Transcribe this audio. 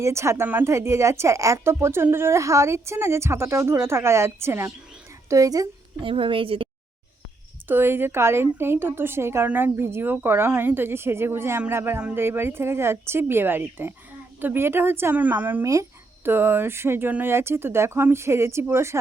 যে ছাতা মাথায় দিয়ে যাচ্ছে, আর এত প্রচণ্ড জোরে হাওয়া দিচ্ছে না যে ছাতাটাও ধরে থাকা যাচ্ছে না। তো এই যে এইভাবে এই যে, তো এই যে কারেন্ট নেই তো সেই কারণে আর ভিডিও করা হয়নি। তো এই যে সেজে গুজে আমরা আবার আমাদের এই বাড়ি থেকে যাচ্ছি বিয়ে বাড়িতে। তো বিয়েটা হচ্ছে আমার মামার মেয়ের, তো সেই জন্য যাচ্ছি। তো দেখো আমি সেজেছি পুরো।